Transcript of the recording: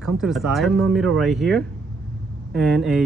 Come to the side, 10 millimeter right here, and a